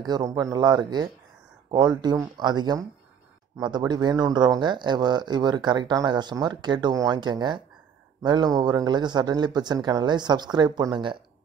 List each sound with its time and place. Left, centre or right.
0.0 s speech: centre